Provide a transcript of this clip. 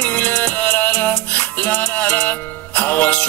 La la la la la la.